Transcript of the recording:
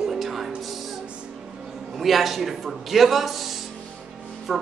At times. And we ask you to forgive us for